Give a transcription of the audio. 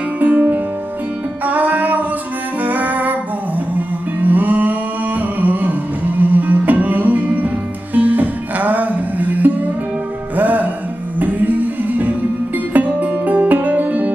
I was never born. Irene.